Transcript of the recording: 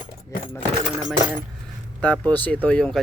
Yan, madali lang naman yan. Tapos ito yung